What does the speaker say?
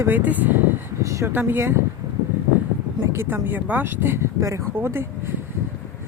Дивитись, що там є, які там є башти, переходи.